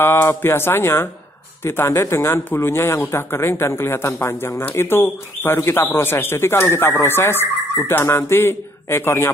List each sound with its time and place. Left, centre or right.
0.0 s speech: left